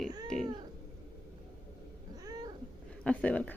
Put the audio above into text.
কি আচ্ছা, এবার।